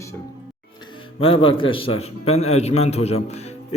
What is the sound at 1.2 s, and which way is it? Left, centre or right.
A man's voice, left.